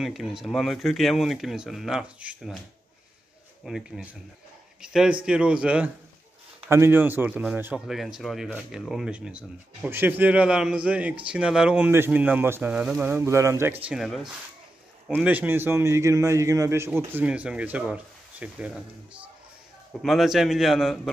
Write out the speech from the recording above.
12 ming so'm. Mana ko'ki ham 12 ming so'm. Narxi tushdi mana. 12 ming so'mdan. Китайский роза хамелеон sorti mana shoxlagan chiroylilar keldi 15 ming so'mdan. Xo'p, shefleralarimizni eng kichkinalari 15 mingdan boshlanadi. Mana bular ham juda kichkina biz. 15 ming so'm, 20, 25, 30 ming so'mgacha bor shefleralarimiz. Xo'p, malachamiliyani.